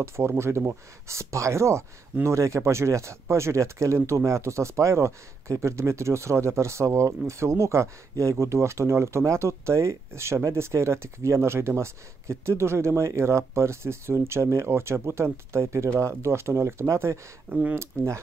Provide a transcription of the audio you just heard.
Platformų žaidimų. Spyro? Nu, reikia pažiūrėt, kelintų metų tas Spyro, kaip ir Dmitrijus rodė per savo filmuką. Jeigu 2018 metų, tai šiame diske yra tik vienas žaidimas. Kiti du žaidimai yra parsisiunčiami, o čia būtent taip ir yra 2018 metai. Ne.